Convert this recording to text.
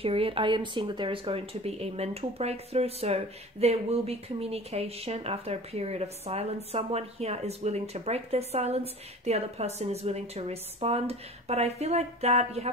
Period, I am seeing that there is going to be a mental breakthrough, so there will be communication after a period of silence. Someone here is willing to break their silence, the other person is willing to respond, but I feel like that you have